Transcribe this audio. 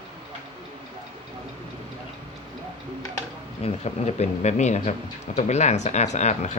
นี่นะครับ มันจะเป็นแบบนี้นะครับ มันต้องไปล้างสะอาดสะอาดนะครับ